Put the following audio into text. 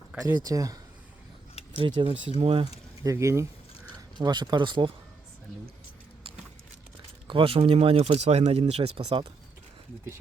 3.07. Евгений, ваши пару слов. Салют. К вашему вниманию Volkswagen 1.6 Passat.